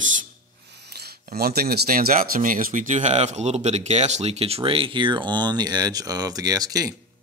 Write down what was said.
And one thing that stands out to me is we do have a little bit of gas leakage right here on the edge of the gas key.